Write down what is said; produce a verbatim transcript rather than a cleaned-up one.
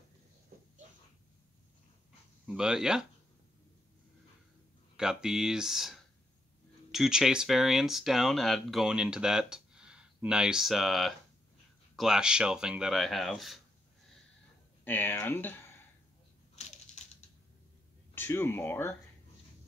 But yeah, got these two chase variants down at going into that nice uh, glass shelving that I have. And two more.